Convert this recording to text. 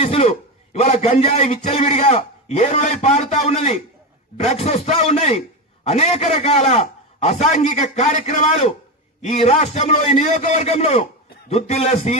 పోలీసులు ఇవాళ గంజాయి విచ్చలవిడిగా ఏరులై పారుతా ఉన్నది, డ్రగ్స్ వస్తా ఉన్నాయి, అనేక రకాల అసాంఘిక కార్యక్రమాలు ఈ రాష్ట్రంలో, ఈ నియోజకవర్గంలో దుద్దిల్ల.